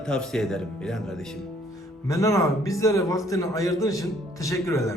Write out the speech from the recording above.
Tavsiye ederim Bilen kardeşim. Mennan abi, bizlere vaktini ayırdığın için teşekkür ederim.